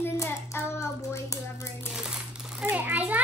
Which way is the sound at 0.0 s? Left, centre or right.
Left.